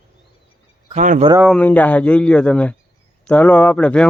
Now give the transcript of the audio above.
ખાણ ભરાવા માંડ્યા છે, જોઈ લ્યો તમે. તો હલો આપણે ભેં.